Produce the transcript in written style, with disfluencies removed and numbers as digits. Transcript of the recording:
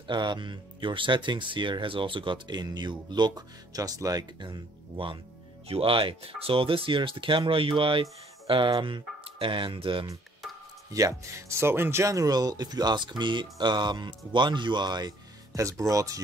Your settings here has also got a new look, just like in OneUI. So this here is the camera UI, yeah. So in general, if you ask me, OneUI has brought